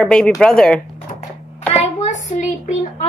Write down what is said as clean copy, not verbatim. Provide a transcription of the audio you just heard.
Baby brother. I was sleeping.